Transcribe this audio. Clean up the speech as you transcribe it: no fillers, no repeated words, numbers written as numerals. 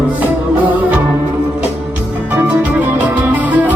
Salamam.